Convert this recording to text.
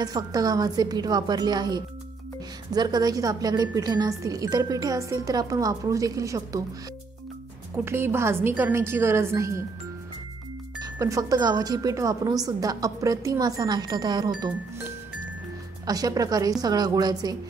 फक्त गव्हाचे पीठ वापरले आहे. जर कदाचित आपल्याकडे पिठे नसतील, इतर पिठे असतील तर आपण वापरू देखील शकतो. कुठलीही भाजणी करण्याची गरज नाही, पण फक्त गव्हाचे पीठ वापरून सुद्धा अप्रतिम असा नाश्ता तयार होतो. अशा प्रकारे सगळ्या गोळ्याचे.